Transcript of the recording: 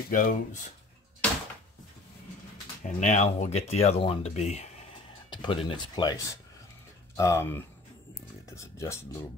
It goes. And now we'll get the other one to put in its place. Get this adjusted a little